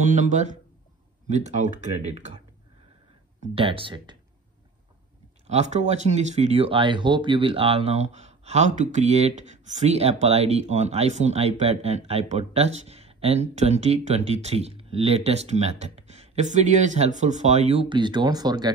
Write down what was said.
Number without credit card. That's it. After watching this video, I hope you will all know how to create free Apple ID on iPhone, iPad and iPod Touch in 2023 latest method. If video is helpful for you, please don't forget.